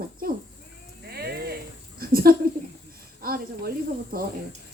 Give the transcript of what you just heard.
맞죠? 네. 감사합니다. 아, 네, 저 멀리서부터. 예.